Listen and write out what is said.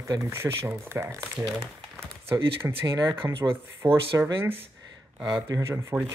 The nutritional facts here. So each container comes with 4 servings, 340